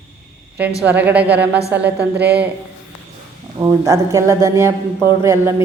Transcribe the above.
Friends, ಹೊರಗಡೆ ಗರಂ ಮಸಾಲೆ ತಂದರೆ ಅದಕ್ಕೆಲ್ಲ ಧನಿಯಾ ಪೌಡ್ರು ಎಲ್ಲ.